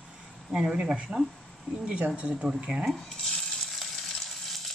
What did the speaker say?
ഞാനൊരു കഷ്ണം ഇഞ്ചി ചതച്ചിട്ട് കൊടുക്കുകയാണ്.